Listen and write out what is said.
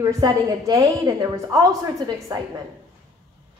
Were setting a date, and there was all sorts of excitement.